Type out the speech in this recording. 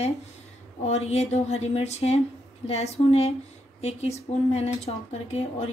और ये 2 हरी मिर्च है, लहसुन है 1 स्पून मैंने चॉप करके, और।